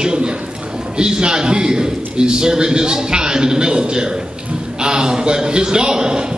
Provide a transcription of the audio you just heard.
Jr. He's not here. He's serving his time in the military. But his daughter,